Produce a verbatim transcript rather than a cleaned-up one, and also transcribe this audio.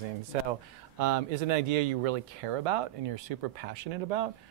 So, um, is it an idea you really care about and you're super passionate about?